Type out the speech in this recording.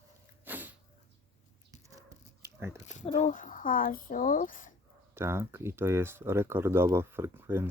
Ej, to Ruch Chorzów. Tak, i to jest rekordowo frekwencja.